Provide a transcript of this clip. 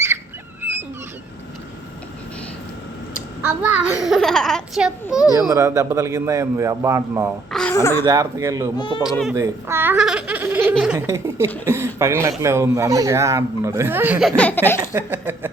అవ్వా చెప్పు. ఏందిరా దెబ్బ తగిలిందా ఏంది అబ్బా అంటున్నావు? అందుకే జాగ్రత్తగా వెళ్ళు, ముక్కు పగులుద్ది. పగిలినట్లే ఉంది అందుకే అంటున్నాడు.